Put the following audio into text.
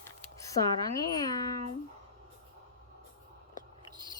사랑해요.